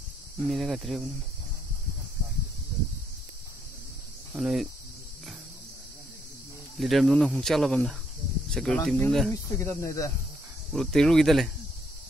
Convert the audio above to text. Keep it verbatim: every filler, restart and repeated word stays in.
Mire ka tre bunu. Ano leader mung hung chala bam na security mung da. Ru teru gidale.